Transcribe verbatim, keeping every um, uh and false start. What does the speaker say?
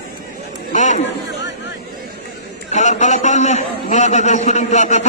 গোল। খেলার ফলাফল মিয়াদাগা sporting club.